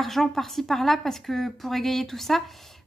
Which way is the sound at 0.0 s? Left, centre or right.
Centre.